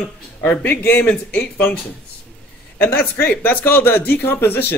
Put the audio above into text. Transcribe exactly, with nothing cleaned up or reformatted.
Our big game into eight functions. And that's great. That's called uh, decomposition.